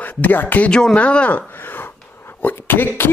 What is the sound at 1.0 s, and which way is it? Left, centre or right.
Speech, left.